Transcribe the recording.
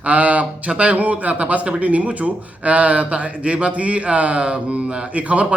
છતાંય હું તપાસ કમિટી નીમું છું, જેમાંથી એ ખબર પડે.